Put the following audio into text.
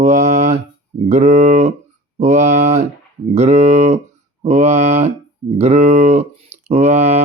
Waheguru Waheguru Waheguru.